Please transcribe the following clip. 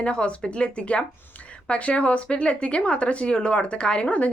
ഹോസ്പിറ്റലിൽ എത്തിക്കാം. പക്ഷേ ഹോസ്പിറ്റലിൽ എത്തിക്കുക മാത്രമേ ചെയ്യുള്ളൂ, അവിടുത്തെ കാര്യങ്ങളൊന്നും.